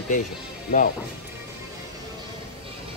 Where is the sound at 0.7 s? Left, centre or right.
Left.